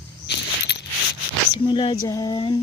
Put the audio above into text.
Simula dyan.